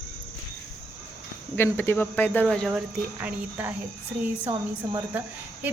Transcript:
गणपती बाप्पा आहे दरवाजावरती आणि इथं आहेत श्री स्वामी समर्थ. हे.